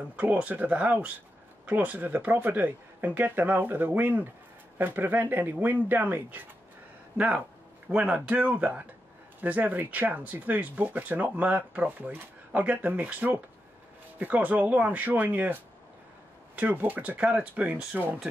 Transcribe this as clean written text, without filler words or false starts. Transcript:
Them closer to the house, closer to the property, and get them out of the wind and prevent any wind damage. Now, when I do that, there's every chance, if these buckets are not marked properly, I'll get them mixed up, because although I'm showing you two buckets of carrots being sown.